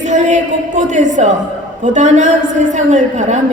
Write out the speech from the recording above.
사회 곳곳에서 보다 나은 세상을 바라며.